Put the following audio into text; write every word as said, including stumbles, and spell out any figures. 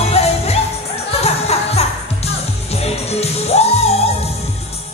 Baby.